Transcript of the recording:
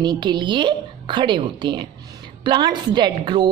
के लिए खड़े होते हैं। Plants that grow